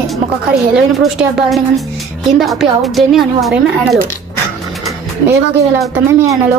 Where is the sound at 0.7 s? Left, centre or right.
Centre.